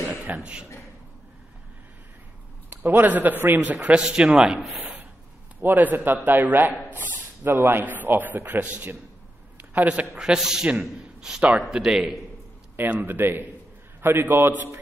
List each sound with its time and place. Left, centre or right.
0.1 s speech: right
2.7 s speech: right
4.0 s a man's voice: centre
5.6 s a man's voice: right
6.9 s a sound: right
7.8 s a man's voice: right
9.6 s a sound: right
10.1 s a man's voice: centre
13.0 s a man's voice: right